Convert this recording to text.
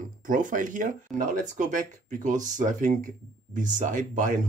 profile here. Now let's go back, because I think beside buy and